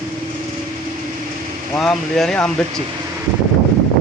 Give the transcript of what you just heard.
আম লিয়ানি আম বেচছি।